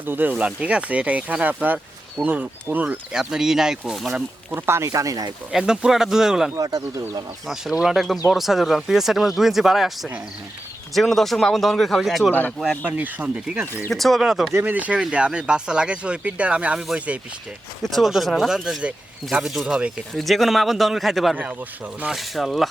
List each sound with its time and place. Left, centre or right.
0.0 s speech: right
3.1 s speech: centre
4.5 s speech: right
4.9 s speech: right
5.5 s speech: centre
6.6 s speech: right
7.4 s speech: centre
12.3 s speech: left
12.8 s speech: right
13.9 s speech: centre
14.6 s speech: centre
17.8 s speech: centre
20.1 s speech: centre